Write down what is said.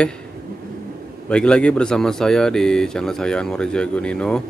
Baik lagi bersama saya di channel saya Anwar Jagonino.